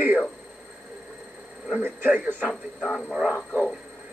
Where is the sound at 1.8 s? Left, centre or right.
Right.